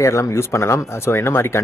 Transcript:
யாரெல்லாம் யூஸ் பண்ணலாம், ஸோ என்ன மாதிரி.